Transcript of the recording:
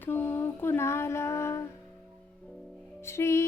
तू कुणाला. श्री.